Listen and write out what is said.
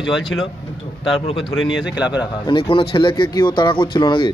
জল ছিল, তারপর ওকে ধরে নিয়ে এসে ক্লাবে রাখা হলো। মানে কোনো ছেলেকে কি ও তাড়া করছিল নাকি?